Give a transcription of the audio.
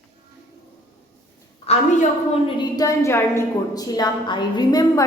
আমি যখন return journey করছিলাম, I remember.